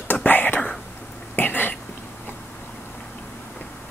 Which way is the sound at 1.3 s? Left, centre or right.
Left.